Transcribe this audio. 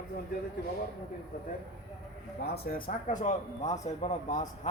বাবার বাসের চাক্কা সহ বাসের বড় বাস।